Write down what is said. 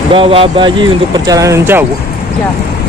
Bawa bayi untuk perjalanan jauh. Ya.